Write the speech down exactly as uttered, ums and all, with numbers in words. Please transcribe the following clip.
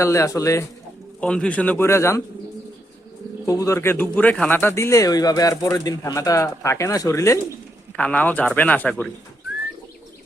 আসলে কনফিউশনে পড়ে যান। কবুতরকে দুপুরে খানাটা দিলে ওইভাবে আর পরের দিন খানাটা থাকে না শরীরে, খানাও ঝাড়বে না আশা করি।